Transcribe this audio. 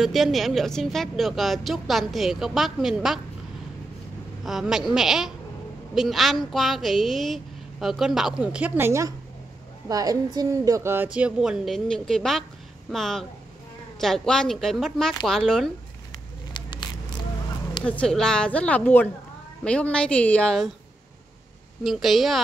Đầu tiên thì em Liễu xin phép được chúc toàn thể các bác miền Bắc mạnh mẽ, bình an qua cái cơn bão khủng khiếp này nhá. Và em xin được chia buồn đến những cái bác mà trải qua những cái mất mát quá lớn. Thật sự là rất là buồn. Mấy hôm nay thì những cái